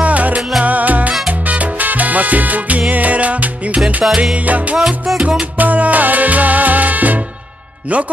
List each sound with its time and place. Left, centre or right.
0.0 s music: right
1.4 s salsa music: right
2.9 s music: right
4.7 s music: centre
5.6 s music: right